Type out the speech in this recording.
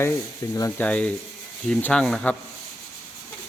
เป็นกำลังใจทีมช่างนะครับ